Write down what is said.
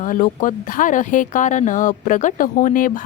लोकोद्धार हे कारण प्रगट होणे.